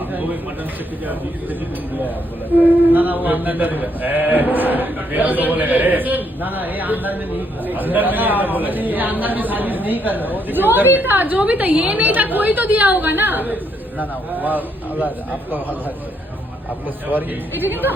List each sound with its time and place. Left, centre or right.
2.5 s a man's voice: right
17.1 s a man's voice: right